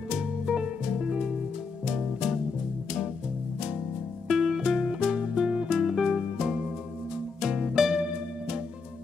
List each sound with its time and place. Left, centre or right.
0.2 s music: centre
4.3 s music: centre